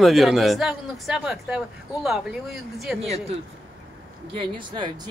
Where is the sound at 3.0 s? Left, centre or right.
Right.